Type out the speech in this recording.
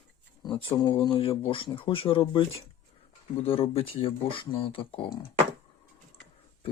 На цьому воно єбош не хоче робити. Буде робити єбош на такому.